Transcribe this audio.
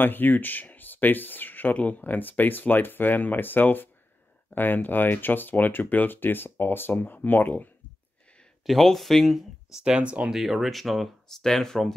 A huge space shuttle and spaceflight fan myself, and I just wanted to build this awesome model. The whole thing stands on the original stand from